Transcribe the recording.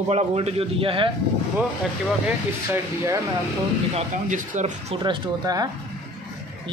बड़ा बोल्ट जो दिया है वो एक्टिवा के इस साइड दिया है, मैं आपको दिखाता हूँ जिस तरफ फुट रेस्ट होता है।